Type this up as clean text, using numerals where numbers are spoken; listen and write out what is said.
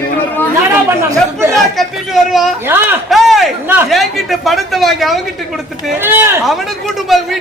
என்னடா பண்ண? எப்படிடா கட்டிட்டு வருவான்? ஏன்? ஏய், என்ன? என்கிட்ட பணத்தை வாங்கி அவன்கிட்ட கொடுத்துட்டு அவனை கூட்டு போய்.